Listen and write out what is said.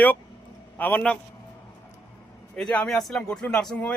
হোক, আমার নাম, এই যে আমি আসছিলাম গটলু নার্সিংহোমে।